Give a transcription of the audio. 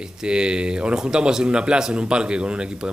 O nos juntamos en una plaza, en un parque con un equipo de